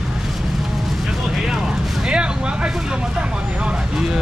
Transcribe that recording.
虾啊有啊，爱阁用啊，等我者吼来。